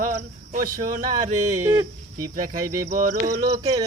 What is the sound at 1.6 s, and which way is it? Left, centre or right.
Speech, centre.